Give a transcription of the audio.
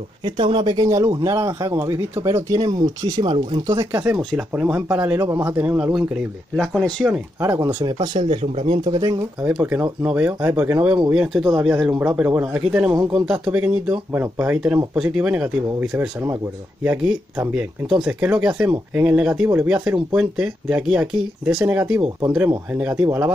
Esta es una pequeña luz naranja, como habéis visto, pero tiene muchísima luz. Entonces, ¿qué hacemos? Si las ponemos en paralelo vamos a tener una luz increíble. Las conexiones, ahora cuando se me pase el deslumbramiento que tengo, a ver, porque no veo, a ver, porque no veo muy bien, estoy todavía deslumbrado, pero bueno, aquí tenemos un contacto pequeñito. Bueno, pues ahí tenemos positivo y negativo, o viceversa, no me acuerdo. Y aquí también. Entonces, ¿qué es lo que hacemos? En el negativo le voy a hacer un puente de aquí a aquí. De ese negativo pondremos el negativo a la